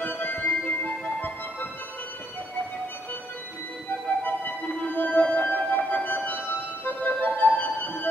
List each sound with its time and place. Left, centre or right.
0.0 s music: left
4.2 s music: left